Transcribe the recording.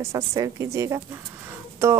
साथ शेयर कीजिएगा। तो।